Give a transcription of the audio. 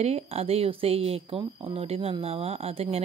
അത് യൂസ് ചെയ്യേക്കും ഒന്നുകൂടി നന്നാവുക. അതിങ്ങനെ.